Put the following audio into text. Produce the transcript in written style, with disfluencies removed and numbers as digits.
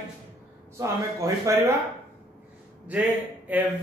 Show ଆମେ କହିପାରିବା ଯେ।